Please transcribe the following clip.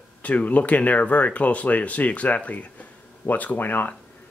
to look in there very closely to see exactly what's going on.